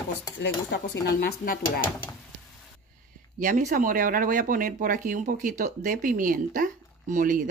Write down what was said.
Le gusta cocinar más natural. Ya, mis amores, ahora le voy a poner por aquí un poquito de pimienta molida.